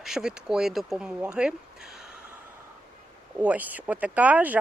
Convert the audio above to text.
Швидкої допомоги. Ось, отака.